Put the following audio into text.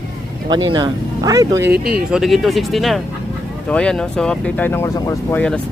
Kanina. Ay, 280. So, naging 260 na. So, ayan, no. So, update tayo ng oras. Ang oras po ay alas